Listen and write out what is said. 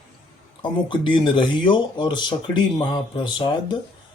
અમુક દિન રહ્યો और સખડી મહાપ્રસાદ.